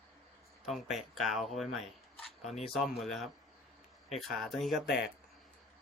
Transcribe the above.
ต้องแปะกาวเข้าไปใหม่ ตอนนี้ซ่อมหมดแล้วครับ ไอ้ขาตรงนี้ก็แตก